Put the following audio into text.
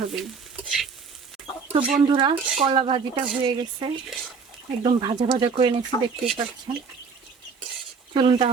তো বন্ধুরা, কলা ভাজিটা হয়ে গেছে, একদম ভাজা ভাজা করে নিয়েছি, দেখতেই পাচ্ছেন। চলুন।